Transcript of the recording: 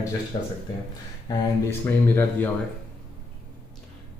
Adjust कर सकते हैं। एंड इसमें मिरर दिया हुआ है।